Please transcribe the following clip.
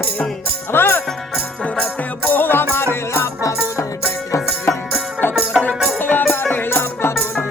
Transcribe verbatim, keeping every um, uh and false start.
আবার গত রাতে বউ আমারে আব্বা বলে ডেকেছে, গত রাতে বউ আমারে আব্বা বলে।